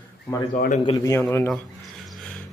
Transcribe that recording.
हमारे guard uncle भी हैं, उन्होंने ना।